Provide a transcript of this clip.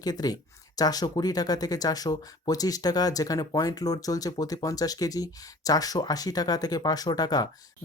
ক্ষেত্রে 420 টাকা থেকে 425 টাকা, যেখানে পয়েন্ট লোড চলছে প্রতি 50 কেজি 480 টাকা থেকে 500 টাকা।